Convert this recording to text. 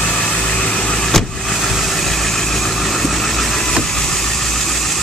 (no speech)